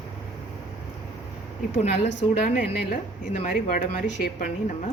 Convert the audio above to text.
இப்போ நல்ல சூடான எண்ணெயில் இந்த மாதிரி வடை மாதிரி ஷேப் பண்ணி நம்ம